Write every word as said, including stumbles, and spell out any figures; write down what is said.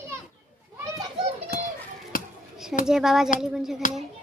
এই যে বাবা জালি বুনছে এখানে।